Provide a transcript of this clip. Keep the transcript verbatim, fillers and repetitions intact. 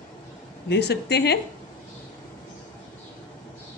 ले सकते हैं।